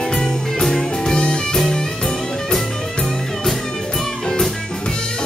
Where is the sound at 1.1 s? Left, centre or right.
Left.